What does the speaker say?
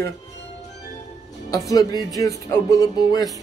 A flippity just a willable west.